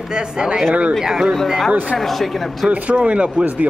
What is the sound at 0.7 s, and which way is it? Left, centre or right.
Speech, right.